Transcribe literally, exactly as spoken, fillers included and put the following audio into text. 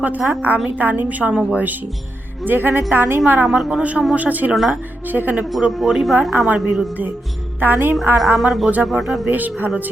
কথা, আমি তানিম সমবয়সী। যেখানে তানিম আর আমার কোনো সমস্যা ছিল না, সেখানে পুরো পরিবার আমার বিরুদ্ধে। তানিম আর আমার বোঝাপড়াটা বেশ ভালো ছিল।